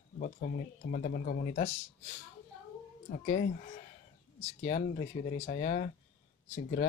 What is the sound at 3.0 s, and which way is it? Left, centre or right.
Speech, left.